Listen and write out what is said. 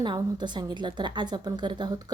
नाव नव्हतं सांगितलं. तर आज आपण करत आहोत.